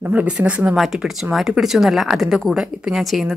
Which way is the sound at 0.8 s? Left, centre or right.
Centre.